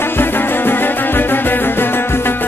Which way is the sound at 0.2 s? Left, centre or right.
Left.